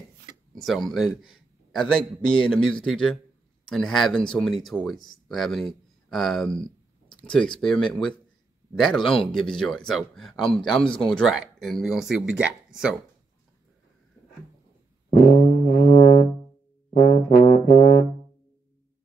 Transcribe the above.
So I think being a music teacher and having so many toys, having to experiment with, that alone gives you joy. So I'm just gonna try it, and we're gonna see what we got. So.